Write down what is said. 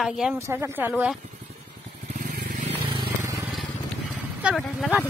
आ गया, मोटरसाइकिल चालू है। चल बेटा लगा दे।